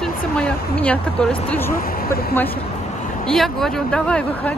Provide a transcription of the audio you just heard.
Моя, меня, которая стрижет, парикмахер. Я говорю, давай, выходи.